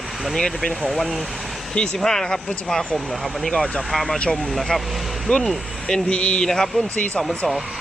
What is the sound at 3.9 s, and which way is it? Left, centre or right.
Speech, centre.